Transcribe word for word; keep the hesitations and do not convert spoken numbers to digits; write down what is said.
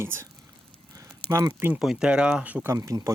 Nic. Mam pinpointera, szukam pinpointera.